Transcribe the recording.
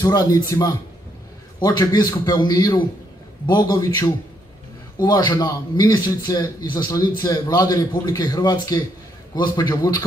Suradnicima, oče biskupe u miru, Bogoviću, uvažena ministrice i izaslanice Vlade Republike Hrvatske, gospođo Vučković.